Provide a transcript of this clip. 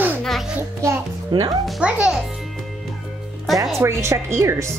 Not yet. No? What is? That's where you check ears.